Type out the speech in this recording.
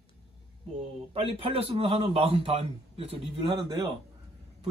뭐 빨리 팔렸으면 하는 마음 반, 그래서 리뷰를 하는데요.